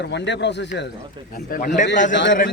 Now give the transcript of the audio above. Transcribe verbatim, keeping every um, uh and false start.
One day process అది. One day process.